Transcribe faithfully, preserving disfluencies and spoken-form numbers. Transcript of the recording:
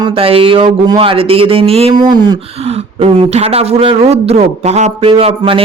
তাই ও ঘুমো। আর এদিকে দেখি এমন ঠাডা পুরো রৌদ্র, বাপ রে বাপ, মানে।